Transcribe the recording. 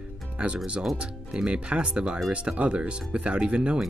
As a result, they may pass the virus to others without even knowing.